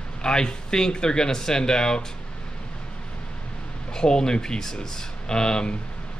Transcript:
I think they're gonna send out whole new pieces.